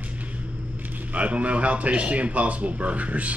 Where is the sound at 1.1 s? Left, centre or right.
Right.